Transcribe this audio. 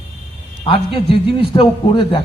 আজকে যে জিনিসটা ও করে।